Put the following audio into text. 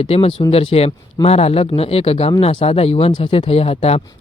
તેમજ સુંદર છે. મારા લગ્ન એક ગામના સાદા યુવાન સાથે થયા હતા.